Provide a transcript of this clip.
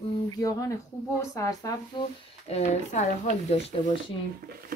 گیاهان خوب و سرسبز و سرحالی داشته باشیم.